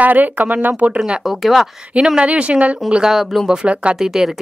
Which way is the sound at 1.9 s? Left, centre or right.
Centre.